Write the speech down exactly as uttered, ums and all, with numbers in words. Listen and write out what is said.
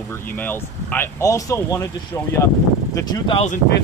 Over emails. I also wanted to show you the two thousand fifteen.